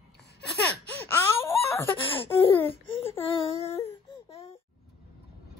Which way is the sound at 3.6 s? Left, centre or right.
Centre.